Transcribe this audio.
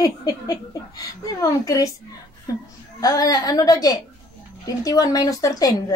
Si Ma'am Chris. Ano daw, Je? 21 minus 13.